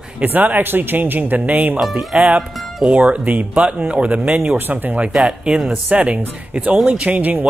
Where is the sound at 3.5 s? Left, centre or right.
Right.